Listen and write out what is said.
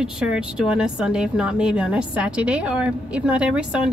Church to on a Sunday, if not maybe on a Saturday, or if not every Sunday.